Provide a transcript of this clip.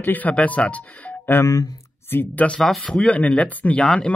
Verbessert. Das war früher in den letzten Jahren immer